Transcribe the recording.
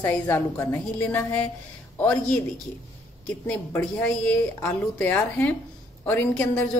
Size आलू का नहीं लेना है। और ये देखिए कितने बढ़िया ये आलू तैयार हैं और इनके अंदर जो